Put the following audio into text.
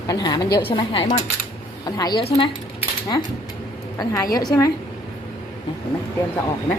ปัญหามันเยอะใช่ไหมไอ้มอน ปัญหาเยอะใช่ไหม นะ ปัญหาเยอะใช่ไหม เห็นไหมเตรียมจะออกเห็นไหม